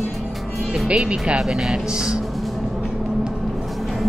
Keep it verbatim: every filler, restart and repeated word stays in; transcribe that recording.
The baby cabinets.